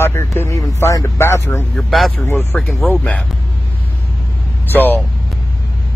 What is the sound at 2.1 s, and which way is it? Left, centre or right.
Speech, left.